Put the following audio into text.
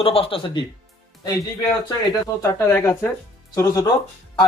ছোট পাঁচটা আছে ডিপ। এই ডিপে হচ্ছে এটা তো চারটা র্যাক আছে ছোট ছোট, আর।